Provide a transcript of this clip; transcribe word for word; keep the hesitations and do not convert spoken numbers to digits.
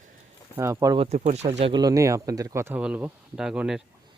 পরবর্তী পরিচর্যাগুলো নিয়ে আপনাদের কথা বলবো। ড্রাগনের।